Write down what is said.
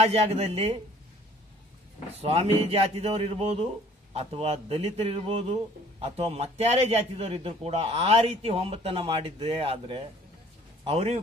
ಜಾಗದಲ್ಲಿ ಸ್ವಾಮಿ ಜಾತಿದವ್ರು ಇರ್ಬೋದು ಅಥವಾ ದಲಿತರಿರ್ಬೋದು ಅಥವಾ ಮತ್ತಾರೇ ಜಾತಿದವ್ರು ಇದ್ರು ಕೂಡ ಆ ರೀತಿ ಹೊಂಬತನ ಮಾಡಿದ್ರೆ ಆದ್ರೆ ಅವರಿಗೂ.